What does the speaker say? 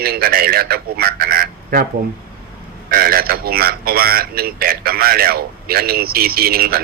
1ก็ได้แล้วแต่ผู้มักอะนะ ครับผม เออแล้วแต่ผู้มักเพราะว่า18ก็มาแล้วเหลือ1441เท่า